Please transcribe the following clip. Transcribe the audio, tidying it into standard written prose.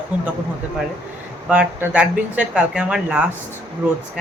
যখন তখন হতে পারে। But that being said, কালকে আমার last growth scan.